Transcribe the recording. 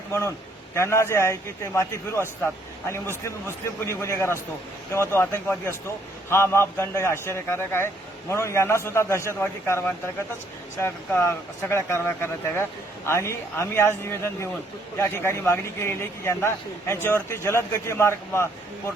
म्हणून त्यांना जे आहे की ते माती फिरू असतात आणि मुस्लिम मुस्लिम कुणी गुन्हेगार असतो तेव्हा तो आतंकवादी असतो. हा मापदंड हे आश्चर्यकारक आहे. म्हणून यांना सुद्धा दहशतवादी कारवाईअंतर्गतच सगळ्या कारवाया करण्यात याव्या. आणि आम्ही आज निवेदन देऊन या ठिकाणी मागणी केलेली आहे की यांच्यावरती जलद गती मार्ग.